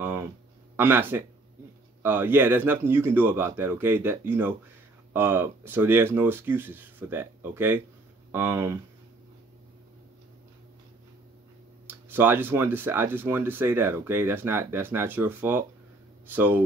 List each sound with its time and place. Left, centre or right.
0.0 s a sound: centre
0.7 s speech: centre
11.9 s speech: centre